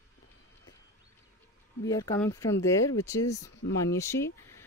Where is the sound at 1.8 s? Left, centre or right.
Centre.